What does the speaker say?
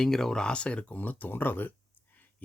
அப்படிங்கிற ஒரு ஆசை இருக்கும்னு தோன்றது.